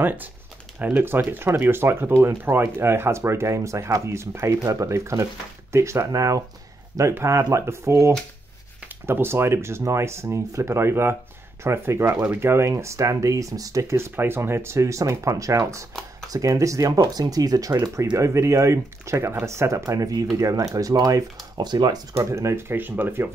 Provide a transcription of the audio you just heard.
It looks like it's trying to be recyclable. In prior Hasbro games, they have used some paper, but they've kind of ditched that now. Notepad, like before, double-sided, which is nice, and you flip it over. Trying to figure out where we're going. Standees, some stickers to place on here too. Something punch out. So again, this is the unboxing, teaser, trailer, preview video. Check out how to set up, play and review video when that goes live. Obviously, like, subscribe, hit the notification bell if you're